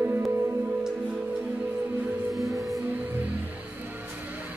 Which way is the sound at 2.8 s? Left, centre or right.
Right.